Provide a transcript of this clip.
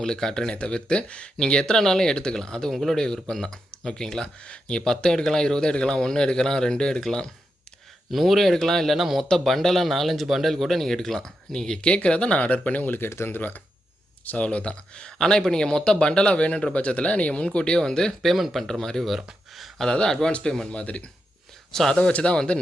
உங்களுக்கு காட்டுறேனே தவிர்த்து நீங்கள் எத்தனை நாளும் எடுத்துக்கலாம், அது உங்களுடைய விருப்பம் தான். ஓகேங்களா? நீங்கள் 10 எடுக்கலாம், 20 எடுக்கலாம், 1 எடுக்கலாம், 2 எடுக்கலாம், 100 எடுக்கலாம், இல்லைன்னா மொத்த பண்டலாக 4-5 பண்டல் கூட நீங்கள் எடுக்கலாம். நீங்கள் கேட்குறத நான் ஆர்டர் பண்ணி உங்களுக்கு எடுத்து வந்துடுவேன். ஸோ அவ்வளோதான். ஆனால் இப்போ நீங்கள் மொத்த பண்டலாக வேணுன்ற பட்சத்தில் நீங்கள் முன்கூட்டியே வந்து பேமெண்ட் பண்ணுற மாதிரி வரும், அதாவது அட்வான்ஸ் பேமெண்ட் மாதிரி. ஸோ அதை வச்சு தான் வந்து.